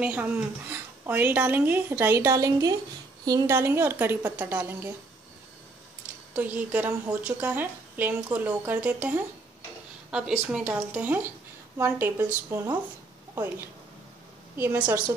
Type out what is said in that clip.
में हम ऑयल डालेंगे, राई डालेंगे, हींग डालेंगे और करी पत्ता डालेंगे। तो ये गरम हो चुका है, फ्लेम को लो कर देते हैं। अब इसमें डालते हैं 1 tablespoon of oil. ये मैं सरसों।